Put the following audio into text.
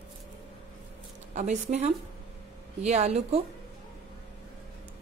अब इसमें हम ये आलू को